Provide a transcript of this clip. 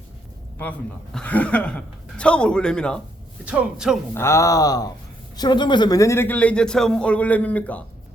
반갑습니다. 처음 얼굴 내미나? 처음 봅니다. 아, 신호등에서 몇 년 일했길래 이제 처음 얼굴 내밉니까?